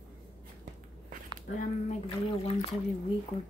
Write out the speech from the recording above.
But I'm gonna make a video once every week or